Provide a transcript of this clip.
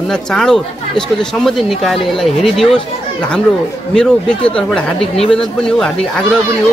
चाँडो यसको चाहिँ सम्बन्धित निकायले यसलाई हेरिदियोस् र मेरो व्यक्तिगत तर्फबाट हार्दिक निवेदन पनि हो, हार्दिक आग्रह पनि हो।